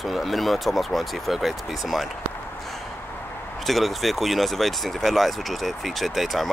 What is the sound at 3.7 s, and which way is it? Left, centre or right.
Speech, centre.